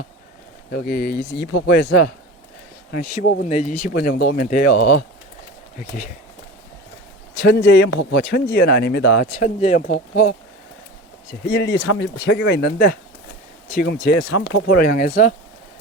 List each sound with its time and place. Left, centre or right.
0.7 s speech: left
2.9 s speech: left
7.3 s speech: left
11.4 s speech: left